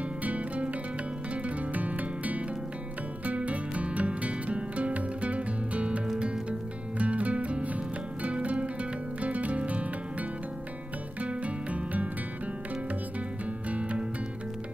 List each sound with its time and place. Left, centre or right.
0.2 s music: right
11.1 s music: right
13.7 s music: right